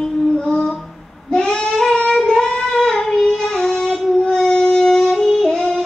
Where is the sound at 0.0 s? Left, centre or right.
Centre.